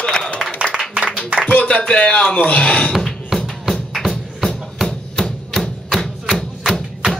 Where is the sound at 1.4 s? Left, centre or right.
Left.